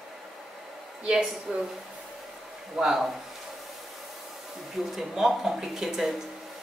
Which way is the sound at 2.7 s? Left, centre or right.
Centre.